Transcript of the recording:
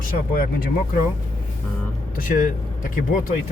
Bo jak będzie mokro, to się takie błoto i